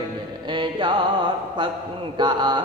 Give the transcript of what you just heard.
Để cho tất cả.